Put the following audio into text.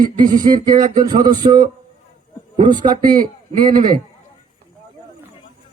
ডিসিসির কেউ একজন সদস্য পুরস্কারটি নিয়ে নেবে।